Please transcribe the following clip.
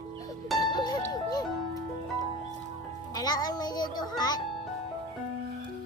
Enak kan meja Tuhan.